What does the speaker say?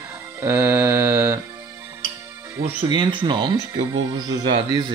Os seguintes nomes que eu vou-vos já dizer.